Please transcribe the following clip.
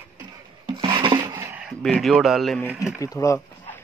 Video डालने में, क्योंकि थोड़ा।